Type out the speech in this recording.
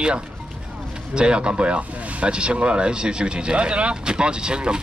啊，这也干杯啊！来1000块来收收钱钱，一包1000，两。